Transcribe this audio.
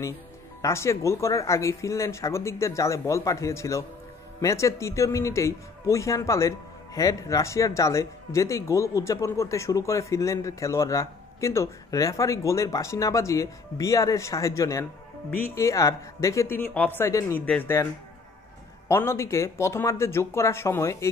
Russia গোল করার আগেই Finland স্বাগতিকদের জালে বল পাঠিয়েছিল। ম্যাচের তৃতীয় মিনিটেই পোহিয়ানপালের হেড রাশিয়ার জালে যেতেই গোল উদযাপন করতে শুরু করে ফিনল্যান্ডের খেলোয়াড়রা। কিন্তু রেফারি গোলের বাঁশি না বাজিয়ে বিআরের সাহায্য নেন। বিএআর দেখে তিনি অফসাইডের নির্দেশ দেন। অন্যদিকে প্রথমার্ধে যোগ করার সময়।